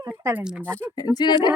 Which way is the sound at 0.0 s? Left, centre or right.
Centre.